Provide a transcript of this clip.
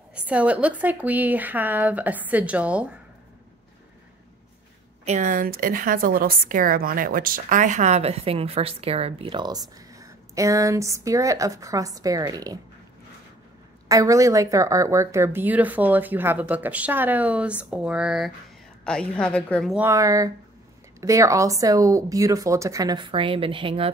So it looks like we have a sigil, and it has a little scarab on it, which I have a thing for scarab beetles. And Spirit of Prosperity. I really like their artwork. They're beautiful if you have a Book of Shadows or you have a grimoire. They are also beautiful to kind of frame and hang up.